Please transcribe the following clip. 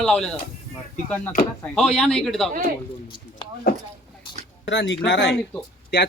लावल्या जातो. बरं, तिकडनंच का? हो, या ना इकडे जाऊ. कचरा निघणार आहे. निघतो. त्या.